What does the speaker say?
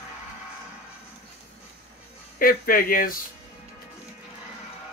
It figures.